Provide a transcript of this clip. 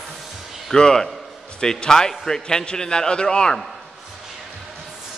Good. Stay tight, create tension in that other arm.